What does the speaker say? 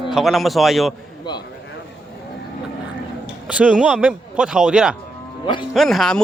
เขากำลังมาซอยอยู่ ซื้องัวไม่พอเท่าที่ล่ะ เงินหา